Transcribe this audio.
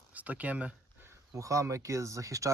З такими вухами, які захищають.